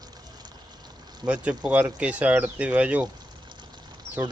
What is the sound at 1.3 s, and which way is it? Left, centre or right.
Speech, centre.